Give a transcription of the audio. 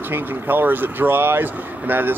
Changing color as it dries, and that is